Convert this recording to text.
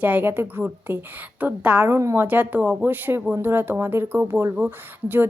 জায়গাতে ঘুরতে। তো দারুণ মজা। তো অবশ্যই বন্ধুরা তোমাদেরকেও বলবো, যদি।